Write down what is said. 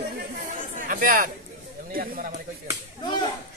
Umpire এমনি আর মারামারি করতে।